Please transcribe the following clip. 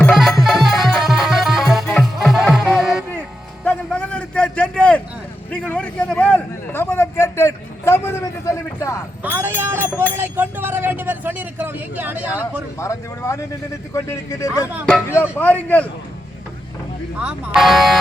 தங்கள் மகளிடத்தை சென்றேன். நீங்கள் ஒரு போல் சம்மதம் கேட்டேன். சம்மதம் என்று சொல்லிவிட்டார். அடையாள பொருளை கொண்டு வர வேண்டும் என்று சொல்லியிருக்கிறோம். எங்கே அடையாள பொருள்? மறந்து விடுவான் என்று நினைத்துக் கொண்டிருக்கிறீர்கள். இதோ பாருங்கள். ஆமா.